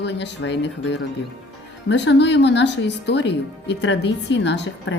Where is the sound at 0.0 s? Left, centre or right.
Left.